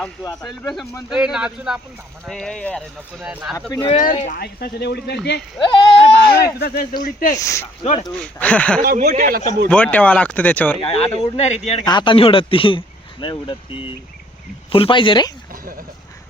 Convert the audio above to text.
बोट ठेवा लागतं त्याच्यावर. आता उडणार आहे ती. आता नाही उडत ती. नाही उडत ती. फुल पाहिजे रे.